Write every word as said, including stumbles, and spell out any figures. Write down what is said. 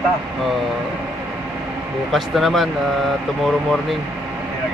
Uh, bukas na naman, uh, tomorrow morning.